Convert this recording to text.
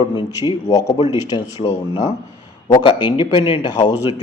నుంచి వాకబుల్ డిస్టెన్స్లో ఉన్న ఒక ఇండిపెండెంట్ హౌస్.